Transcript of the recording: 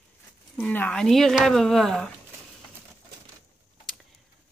Nou, en hier hebben we.